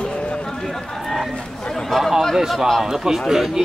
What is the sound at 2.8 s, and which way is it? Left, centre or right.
Speech, centre.